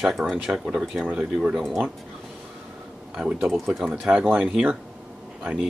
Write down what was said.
Check or uncheck whatever cameras I do or don't want. I would double click on the tagline here. I need